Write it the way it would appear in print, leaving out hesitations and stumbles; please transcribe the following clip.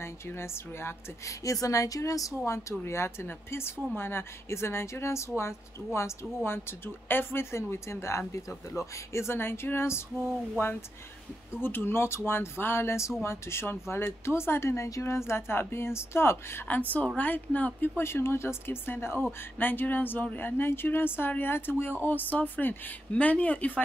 Nigerians reacting. It's the Nigerians who want to react in a peaceful manner. It's the Nigerians who want to do everything within the ambit of the law. It's the Nigerians who do not want violence, who want to shun violence. Those are the Nigerians that are being stopped. And so right now, people should not just keep saying that, oh, Nigerians don't react. Nigerians are reacting. We are all suffering. Many, if I